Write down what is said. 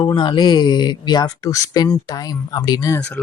லவ்னாலே we have to spend time அப்படின்னு சொல்ல.